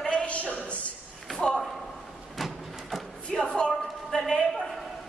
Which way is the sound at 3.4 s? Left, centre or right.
Left.